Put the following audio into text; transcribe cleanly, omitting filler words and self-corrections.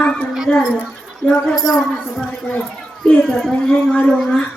ามกันไม่ได้หรอกแล้วถ้าเจ้าไม่สบายใจ พี่จะไปให้น้อยลงนะ